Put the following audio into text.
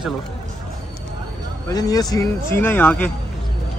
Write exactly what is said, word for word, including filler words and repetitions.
चलो भाईजान, ये सीन सीन है यहाँ के।